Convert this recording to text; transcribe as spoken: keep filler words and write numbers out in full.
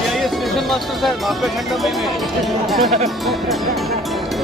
आइए station master साहब, आपका झंडा मैंने।